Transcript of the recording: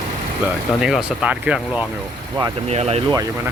เลยตอนนี้ก็สตาร์ทเครื่องลองอยู่ ว่าจะมีอะไรรั่วอยู่ไหมนะ